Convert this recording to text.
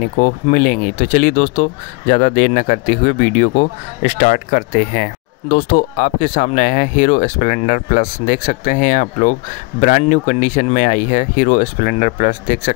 को मिलेंगी। तो चलिए दोस्तों, ज़्यादा देर न करते हुए वीडियो को स्टार्ट करते हैं। दोस्तों आपके सामने है hero Splendor plus, देख सकते हैं आप लोग, brand new condition में आई है hero Splendor plus, देख सकते।